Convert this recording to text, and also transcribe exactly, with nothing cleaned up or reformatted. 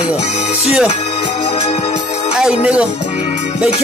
Nigga. Chill. Hey, nigga. They.